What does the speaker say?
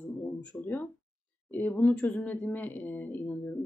Olmuş oluyor. Bunu çözümlediğime inanıyorum.